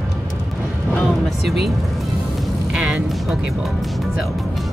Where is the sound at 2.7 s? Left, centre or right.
Centre.